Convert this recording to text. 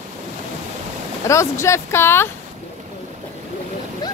Rozgrzewka.